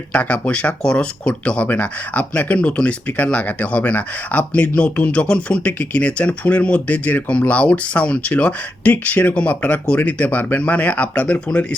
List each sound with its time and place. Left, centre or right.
0.1 s speech: left